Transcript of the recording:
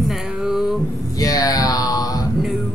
No. Yeah. No.